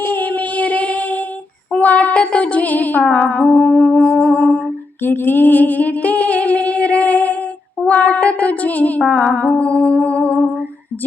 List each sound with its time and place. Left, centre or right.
0.0 s music: left
1.8 s a sound: left
3.2 s music: left
5.0 s a sound: left
7.9 s female singing: left
9.3 s music: left